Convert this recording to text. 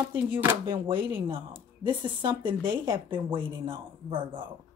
Something you have been waiting on. This is something they have been waiting on, Virgo.